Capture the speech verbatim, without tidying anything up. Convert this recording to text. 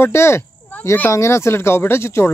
बेटे ये टांगे ना से लटकाओ बेटा, चोट।